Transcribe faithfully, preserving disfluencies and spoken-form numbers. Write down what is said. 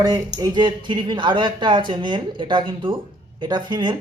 এই যে three pin আরও একটা আছে মেল, এটা কিন্তু এটা ফিমেল।